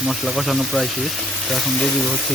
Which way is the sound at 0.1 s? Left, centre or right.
Centre.